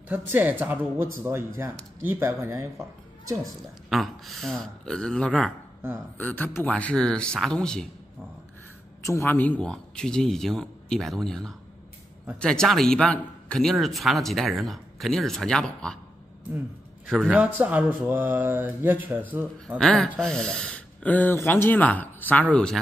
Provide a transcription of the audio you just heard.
他再咋着，我知道以前100块钱一块儿，净是的。啊，老盖儿，他不管是啥东西，中华民国距今已经100多年了，在家里一般肯定是传了几代人了，肯定是传家宝啊。是不是？你要这样说，也确实啊，传下来了。黄金嘛，啥时候有钱？